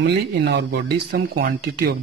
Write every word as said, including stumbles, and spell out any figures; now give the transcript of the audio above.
Normally in our body some quantity of